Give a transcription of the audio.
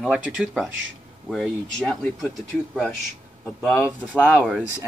An electric toothbrush, where you gently put the toothbrush above the flowers.